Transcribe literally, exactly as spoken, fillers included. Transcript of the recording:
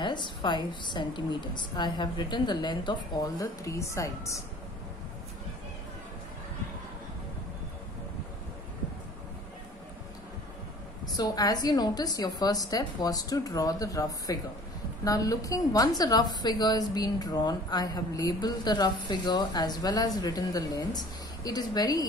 As five centimeters. I have written the length of all the three sides. So as you notice, your first step was to draw the rough figure. Now looking, once the rough figure is being drawn, I have labeled the rough figure as well as written the lengths. It is very